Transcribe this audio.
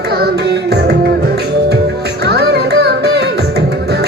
(no speech)